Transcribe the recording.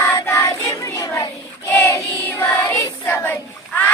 आता जिमनीवरी केली वरी सबरी.